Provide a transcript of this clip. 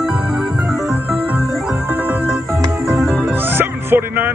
7:49.